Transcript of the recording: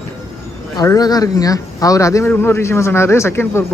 அழகாக இருக்குங்க. அவர் அதேமாதிரி இன்னொரு விஷயமா சொன்னார், செகண்ட் ஃப்ளோர்.